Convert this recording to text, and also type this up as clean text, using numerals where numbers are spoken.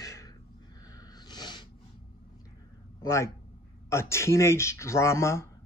Like a teenage drama.